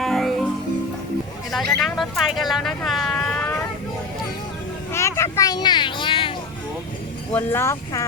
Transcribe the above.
ย เดี๋ยวเราจะนั่งรถไฟกันแล้วนะคะ แม่จะไปไหนอ่ะ วนรอบค่ะ